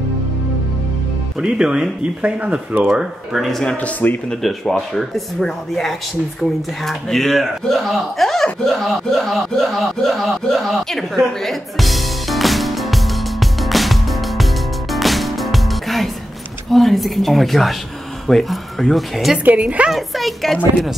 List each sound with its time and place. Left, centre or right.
1.4 s a woman's voice: centre
2.2 s speech: centre
2.9 s speech: centre
3.7 s speech: centre
4.3 s speech: centre
8.6 s chuckle: centre
16.7 s speech: centre
19.3 s a woman's voice: centre
19.9 s speech: centre